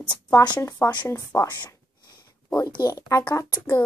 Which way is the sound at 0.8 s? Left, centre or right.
Left.